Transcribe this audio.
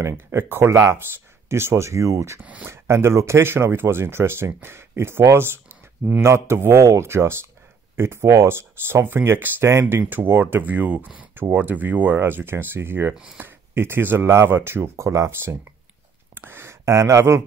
A collapse. This was huge. And the location of it was interesting. It was not the wall just. It was something extending toward the view, toward the viewer, as you can see here. It is a lava tube collapsing. And I will